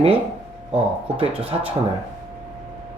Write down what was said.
곱했죠. 4000을.